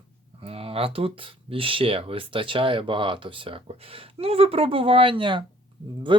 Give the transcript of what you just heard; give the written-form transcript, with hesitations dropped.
А тут іще вистачає багато всякого. Ну, випробування.